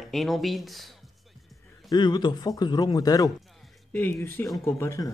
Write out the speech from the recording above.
Anal beads. Hey, what the fuck is wrong with that? Hey, you see Uncle Button?